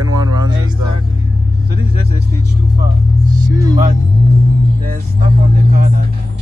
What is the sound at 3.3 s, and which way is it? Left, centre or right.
Speech, centre.